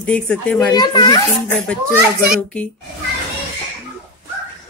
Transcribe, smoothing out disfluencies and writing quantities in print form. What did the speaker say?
देख सकते हैं हमारी पूरी टीम है बच्चों और बड़ों की।